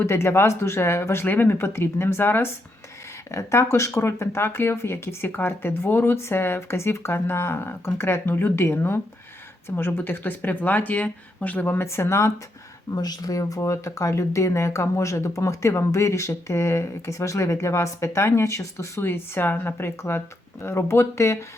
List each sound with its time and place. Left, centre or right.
0.0 s speech: left
12.9 s speech: left